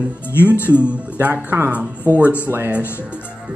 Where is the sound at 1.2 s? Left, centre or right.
Right.